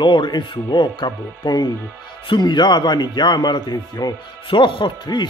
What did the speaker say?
En su boca pongo, su mirada me llama la atención, sus ojos tristes.